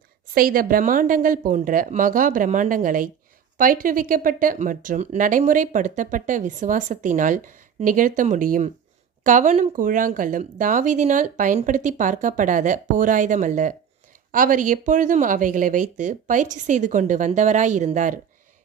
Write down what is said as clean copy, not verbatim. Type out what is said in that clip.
செய்த பிரம்மாண்டங்கள் போன்ற மகா பிரம்மாண்டங்களை பயிற்றுவிக்கப்பட்ட மற்றும் நடைமுறைப்படுத்தப்பட்ட விசுவாசத்தினால் நிகழ்த்த முடியும். கவனும் கூழாங்கல்லும் தாவீதினால் பயன்படுத்தி பார்க்கப்படாத போராயுதமல்ல. அவர் எப்பொழுதும் அவைகளை வைத்து பயிற்சி செய்து கொண்டு வந்தவராயிருந்தார்.